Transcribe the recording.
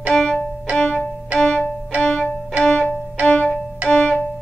(no speech)